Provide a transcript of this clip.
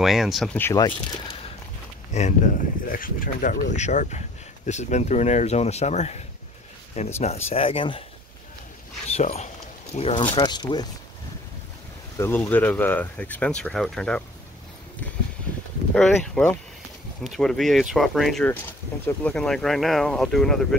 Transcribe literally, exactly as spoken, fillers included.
Joanne something she liked. And uh, it actually turned out really sharp. This has been through an Arizona summer, and it's not sagging. So we are impressed with the little bit of uh, expense for how it turned out. Alrighty, well, that's what a V eight Swap Ranger ends up looking like right now. I'll do another video.